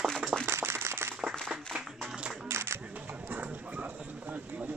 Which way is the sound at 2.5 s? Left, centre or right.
Right.